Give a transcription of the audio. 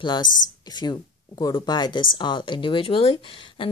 plus if you go to buy this all individually. And